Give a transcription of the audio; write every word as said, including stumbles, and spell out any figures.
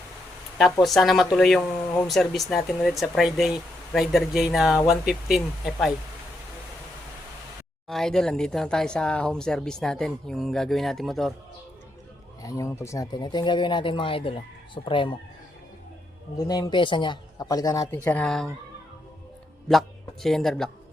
Tapos sana matuloy yung home service natin ulit sa Friday, Rider J na one fifteen F I. Mga idol, andito na tayo sa home service natin, yung gagawin natin motor. Ayan yung tools natin. Ito yung gagawin natin mga idol, oh. Supremo. Nandun na yung pyesa niya. Kapalitan natin siya ng block, cylinder block.